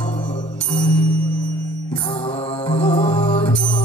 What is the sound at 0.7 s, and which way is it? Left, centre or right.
Music, centre.